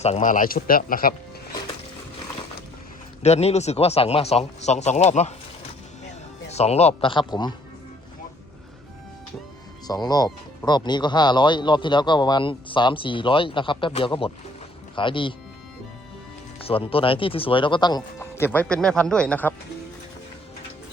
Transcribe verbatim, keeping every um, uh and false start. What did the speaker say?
สั่งมาหลายชุดแล้วนะครับ เดือนนี้รู้สึกว่าสั่งมาสองสองสองรอบเนาะ สองรอบนะครับผม สองรอบ รอบนี้ก็ห้าร้อยรอบที่แล้วก็ประมาณสามสี่ร้อยนะครับแป๊บเดียวก็หมด ขายดี ส่วนตัวไหนที่สวยๆเราก็ตั้งเก็บไว้เป็นแม่พันธุ์ด้วยนะครับ